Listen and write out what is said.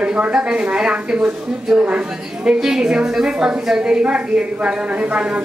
Ricorda bene, ma era anche molto più giovane e quindi secondo me poi ci sono dei ricordi che riguardano, che vanno.